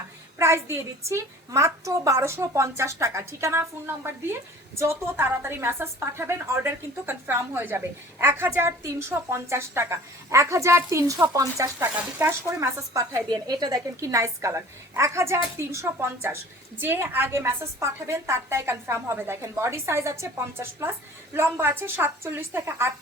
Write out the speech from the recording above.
Price দিয়ে দিচ্ছি মাত্র 1250 টাকা। ঠিকানা, ফোন নাম্বার দিয়ে যত তাড়াতাড়ি মেসেজ পাঠাবেন, অর্ডার কিন্তু কনফার্ম হয়ে যাবে। 1350 টাকা, 1350 টাকা। বিকাশ করে মেসেজ পাঠিয়ে দিন। এটা দেখেন কি নাইস কালার, 1350। যে আগে মেসেজ পাঠাবেন তারটাই কনফার্ম হবে। দেখেন, বডি সাইজ আছে 50 প্লাস, লম্বা আছে 47 থেকে।